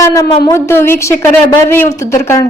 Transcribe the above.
ನಮ್ಮ ಮುದ್ದು ವೀಕ್ಷಕರೇ, ಬರ್ರಿ ಇವತ್ತು ಉತ್ತರ.